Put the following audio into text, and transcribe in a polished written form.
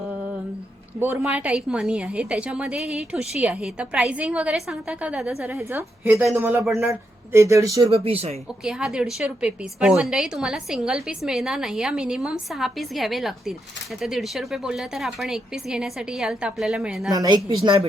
बोरमाळ type मनी आहे, त्याच्यामध्ये ही ठुशी आहे. तर प्राइसिंग वगैरे सांगता का दादा जरा ह्याचं? हे ताई तुम्हाला पडणार ते 150 रुपये पीस आहे. ओके, हा 150 रुपये पीस. पण मंडळी, तुम्हाला सिंगल पीस मिळणार नाही, या मिनिमम सहा पीस घ्यावे लागतील. नाही तर 150 रुपये बोललं तर आपण एक पीस घेण्यासाठी याल तर आपल्याला मिळणार. नाही, एक पीस नाही.